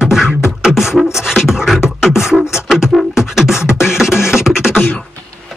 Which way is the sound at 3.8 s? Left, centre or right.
Centre.